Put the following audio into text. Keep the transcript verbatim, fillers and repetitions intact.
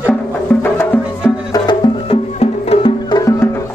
(no speech)